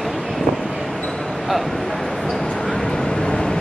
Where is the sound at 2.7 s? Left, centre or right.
Left.